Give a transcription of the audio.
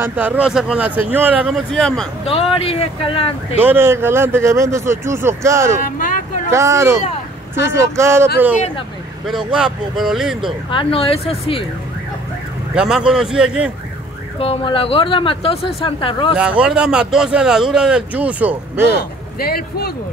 Santa Rosa con la señora, ¿cómo se llama? Doris Escalante. Doris Escalante, que vende esos chuzos caros. La más conocida. Caro, chuzo caro, pero guapo, pero lindo. Ah, no, eso sí. ¿La más conocida aquí? Como la gorda Matosa de Santa Rosa. La gorda Matosa, la dura del chuzo. Ve. No, del fútbol.